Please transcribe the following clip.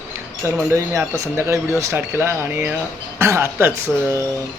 तर मंडळी, मी आता संध्याकाळी व्हिडिओ स्टार्ट केला आणि आत्ताच.